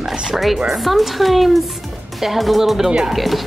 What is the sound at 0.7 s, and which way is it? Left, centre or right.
A woman's voice, centre.